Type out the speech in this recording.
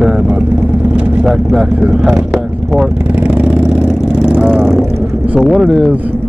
There, but back to hashtag support. So what it is,